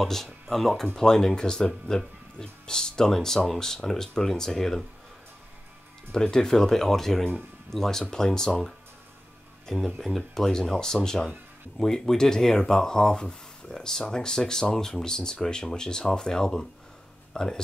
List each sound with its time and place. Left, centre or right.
0.0 s speech: centre
6.1 s speech: centre
9.9 s speech: centre